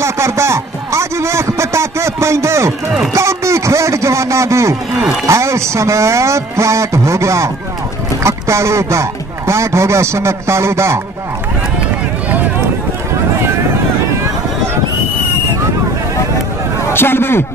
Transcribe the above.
کردا۔ اج ویکھ پٹاکے پیندے، کوڈی کھیڈ جواناں دی۔ ایس سمیں پوائنٹ ہو گیا 41 دا، پوائنٹ ہو گیا ایس سمیں 41 دا۔ چل بئی۔